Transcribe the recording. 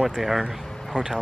What they are. Hotel.